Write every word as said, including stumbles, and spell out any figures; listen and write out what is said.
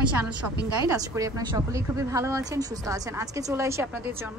Channel shopping guide. আশা করি আপনারা সকলেই খুবই ভালো আছেন, সুস্থ আছেন। আজকে চলে আসি আপনাদের জন্য।